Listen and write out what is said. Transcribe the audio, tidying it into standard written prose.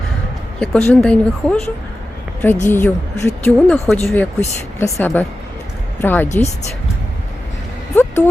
Я кожен день виходжу, радію життю, знаходжу якусь для себе радість. В.